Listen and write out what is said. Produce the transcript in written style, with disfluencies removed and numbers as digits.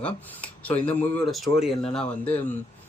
so இந்த மூவியோட story என்னென்னா வந்து,